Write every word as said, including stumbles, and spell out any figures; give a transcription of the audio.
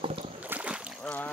All right.